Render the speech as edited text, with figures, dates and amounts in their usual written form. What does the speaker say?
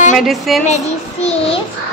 Medicines. Medicines.